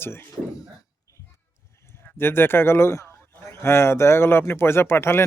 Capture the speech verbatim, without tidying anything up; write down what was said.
যে দেখা গেল, হ্যাঁ, দেখা গেল আপনি পয়সা পাঠালেন।